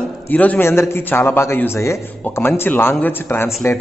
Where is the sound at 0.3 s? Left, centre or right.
Left.